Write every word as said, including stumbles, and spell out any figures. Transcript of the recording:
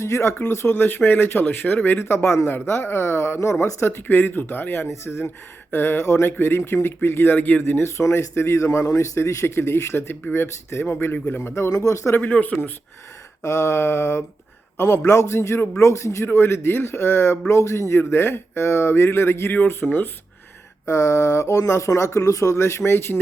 Zincir akıllı sözleşmeyle çalışır. Veri tabanlarda e, normal statik veri tutar. Yani sizin e, örnek vereyim, kimlik bilgileri girdiniz. Sonra istediği zaman onu istediği şekilde işletip bir web site, mobil uygulamada onu gösterebiliyorsunuz. E, ama blok zinciri, blok zinciri öyle değil. E, blok zincirde e, verilere giriyorsunuz. E, ondan sonra akıllı sözleşme içinde.